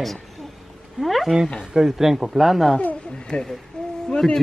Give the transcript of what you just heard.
Skal vi sprenge på plena?